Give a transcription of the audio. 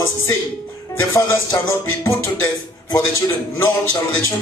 Saying, the fathers shall not be put to death for the children, nor shall the children.